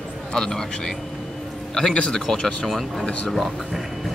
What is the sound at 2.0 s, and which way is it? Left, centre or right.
Speech, left.